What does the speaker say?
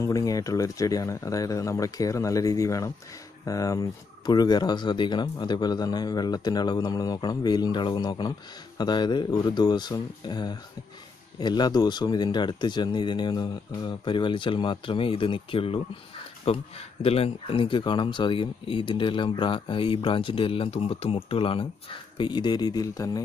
കുണുങ്ങിയായിട്ടുള്ളൊരു ചെടിയാണ്. അതായത് നമ്മുടെ കെയർ നല്ല രീതിയിൽ വേണം. പുഴു കയറാതെ ശ്രദ്ധിക്കണം. അതേപോലെ തന്നെ വെള്ളത്തിന്റെ അളവ് നമ്മൾ നോക്കണം, വെയിലിന്റെ അളവ് നോക്കണം. അതായത് ഒരു ദിവസം എല്ലാ ദിവസവും ഇതിന്റെ അടുത്ത് ചെന്ന് ഇതിനെ ഒന്ന് പരിപാലിച്ചാൽ മാത്രമേ ഇത് നിൽക്കുകയുള്ളൂ. അപ്പം ഇതെല്ലാം നിങ്ങൾക്ക് കാണാൻ സാധിക്കും. ഇതിന്റെ എല്ലാം ഈ ബ്രാഞ്ചിന്റെ എല്ലാം തുമ്പത്ത് മുട്ടുകളാണ്. അപ്പം ഇതേ രീതിയിൽ തന്നെ.